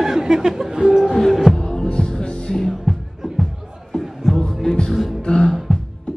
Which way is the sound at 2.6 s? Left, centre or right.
Centre.